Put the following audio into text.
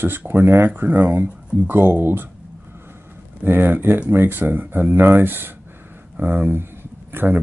This quinacridone gold, and it makes a nice kind of